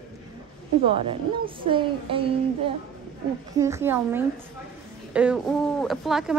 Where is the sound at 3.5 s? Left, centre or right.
Centre.